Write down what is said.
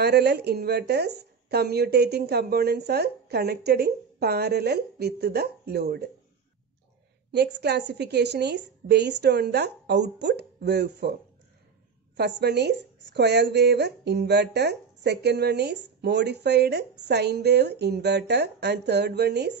Parallel inverters, commutating components are connected in parallel with the load. Next classification is based on the output waveform. First one is square wave inverter, second one is modified sine wave inverter, and third one is